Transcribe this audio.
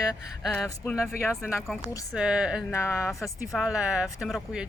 Wspólne wyjazdy na konkursy, na festiwale. W tym roku jedziemy.